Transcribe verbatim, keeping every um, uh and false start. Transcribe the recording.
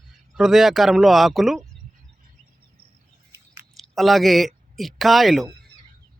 హృదయాకారంలో ఆకులు, అలాగే ఈ కాయలు.